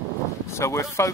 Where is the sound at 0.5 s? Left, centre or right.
Left.